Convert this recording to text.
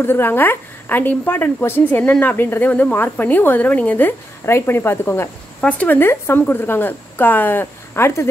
கொடுத்துருக்காங்க. And important questions என்னென்ன அப்படின்றதே வந்து மார்க் பண்ணி ஒரு தடவை நீங்கள் வந்து ரைட் பண்ணி பார்த்துக்கோங்க. ஃபர்ஸ்ட் வந்து சம் கொடுத்துருக்காங்க. அடுத்தது.